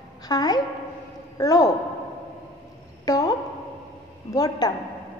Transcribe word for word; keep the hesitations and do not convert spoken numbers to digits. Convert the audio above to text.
High, low, top, bottom.